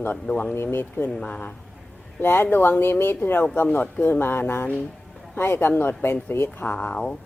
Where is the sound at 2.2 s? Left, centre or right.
Left.